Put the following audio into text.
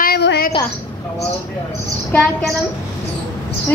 है वो है का क्या क्या नाम?